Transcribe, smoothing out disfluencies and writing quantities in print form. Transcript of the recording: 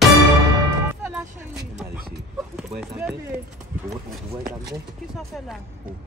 Sa w fè la, cheri? Ann ale, cheri. Ou wè sa m fè? Bebe. Ou wè sa m fè? Kisa w fè la? Oh.